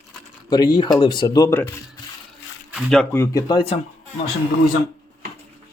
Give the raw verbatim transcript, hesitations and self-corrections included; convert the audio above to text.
Приїхали, все добре. Дякую китайцям, нашим друзям.